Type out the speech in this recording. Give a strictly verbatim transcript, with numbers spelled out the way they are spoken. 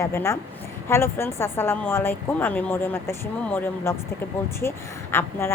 যাবে না। Hello friends, আসসালামু আলাইকুম। আমি মরিয়ম আক্তার শিমু, মরিয়ম ব্লগস থেকে বলছি। আপনারা।